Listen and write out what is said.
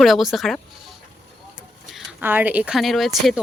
করে অবস্থা খারাপ। আর এখানে রয়েছে।